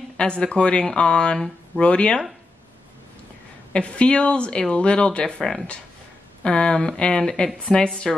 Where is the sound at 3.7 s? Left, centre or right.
Left.